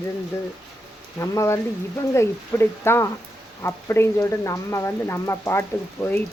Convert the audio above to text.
இருந்து நம்ம வந்து இவங்க இப்படித்தான் அப்படின்னு சொல்லிட்டு நம்ம வந்து நம்ம பாட்டுக்கு போய்.